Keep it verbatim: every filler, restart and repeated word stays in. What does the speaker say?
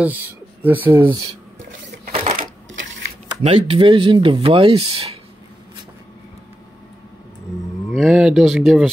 This is night vision device. Yeah, it doesn't give us.